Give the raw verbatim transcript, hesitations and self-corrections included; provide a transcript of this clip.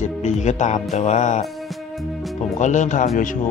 จ็ด ปีก็ตาม แต่ว่า ผมก็เริ่มทำ YouTube